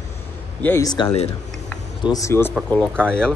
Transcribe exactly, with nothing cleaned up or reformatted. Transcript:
E é isso, galera. Tô ansioso pra colocar ela.